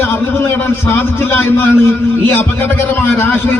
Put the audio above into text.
അറിവ് നേടാൻ സാധിച്ചില്ല എന്നാണ് ഈ അപകടകരമായ ആശയ.